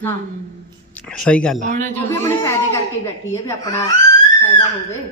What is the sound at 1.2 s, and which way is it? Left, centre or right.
Speech, centre.